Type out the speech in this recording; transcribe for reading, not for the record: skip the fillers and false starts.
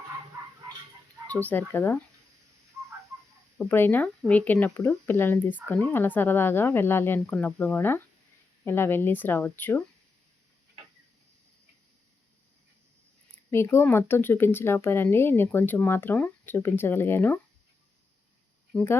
చూశారు కదా. ఎప్పుడైనా వీకెండ్ అప్పుడు పిల్లల్ని తీసుకొని అలా సరదాగా వెళ్ళాలి అనుకున్నప్పుడు కూడా ఇలా వెళ్ళేసి రావచ్చు. మీకు మొత్తం చూపించలేకపోయానండి, నేను కొంచెం మాత్రం చూపించగలిగాను. ఇంకా.